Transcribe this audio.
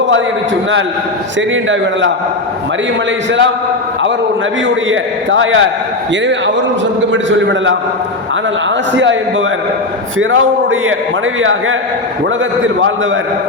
சொர்க்கவாதி என்று சொன்னால் சரி என்றாகி விடலாம். மரியம் அலைஹிஸ்ஸலாம் அவர் ஒரு நபியுடைய தாயார், எனவே அவரும் சொர்க்கம் என்று சொல்லிவிடலாம். ஆனால் ஆசியா என்பவர் ஃபிரௌனுடைய மனைவியாக உலகத்தில் வாழ்ந்தவர்.